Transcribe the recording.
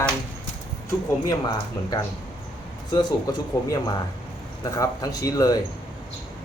ชุบโครเมียมมาเหมือนกัน เสื้อสูบก็ชุบโครเมียมมานะครับ ทั้งชิ้นเลย